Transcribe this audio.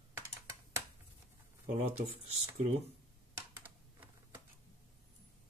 A lot of screw.